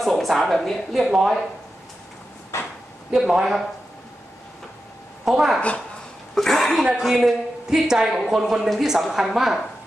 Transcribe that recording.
ส่งสารแบบนี้เรียบร้อย เรียบร้อยครับ เพราะว่า วินาทีหนึ่งที่ใจของคนคนหนึ่งที่สำคัญมาก